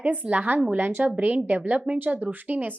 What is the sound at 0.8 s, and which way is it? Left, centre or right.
A woman's voice, right.